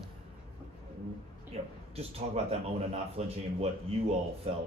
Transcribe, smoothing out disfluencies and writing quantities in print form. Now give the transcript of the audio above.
Just talk about that moment of not flinching and what you all felt.